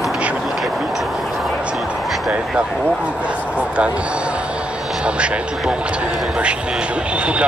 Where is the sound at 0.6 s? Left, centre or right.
Centre.